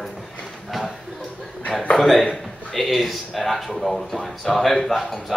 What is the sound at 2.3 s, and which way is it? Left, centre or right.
A man's voice, centre.